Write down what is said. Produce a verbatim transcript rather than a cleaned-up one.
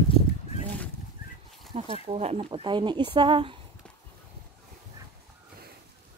Ayan. Nakakuha na po tayo ng isa.